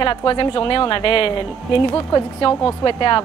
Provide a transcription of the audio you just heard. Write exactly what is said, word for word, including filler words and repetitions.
La troisième journée, on avait les niveaux de production qu'on souhaitait avoir.